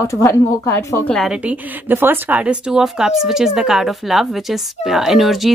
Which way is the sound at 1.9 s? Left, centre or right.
Right.